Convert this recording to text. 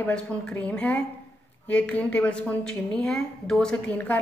Tablespoon cream है, ये 3 tablespoon चीनी है, 2 से 3 का।